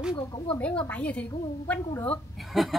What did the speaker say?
Cũng có miễn có bậy thì cũng quánh cũng được.